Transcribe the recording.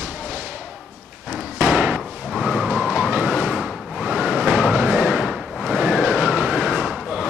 (no speech)